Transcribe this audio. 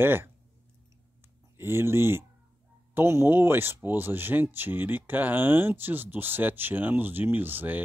Ele tomou a esposa gentílica antes dos 7 anos de miséria.